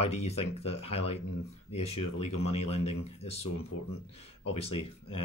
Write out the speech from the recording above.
Why do you think that highlighting the issue of illegal moneylending is so important? Obviously,